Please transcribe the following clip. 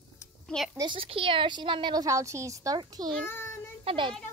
Here, this is Kiera. She's my middle child. She's 13. Hi, babe.